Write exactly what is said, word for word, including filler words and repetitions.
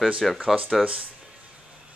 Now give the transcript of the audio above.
You have Costas.